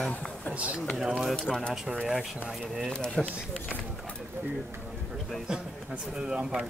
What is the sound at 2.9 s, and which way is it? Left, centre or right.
Speech, centre.